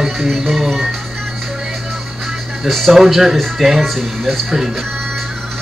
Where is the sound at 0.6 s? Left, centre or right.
Centre.